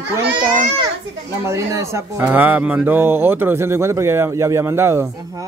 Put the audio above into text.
La madrina de sapo. Ajá, mandó otro 250 porque ya había mandado. Ajá.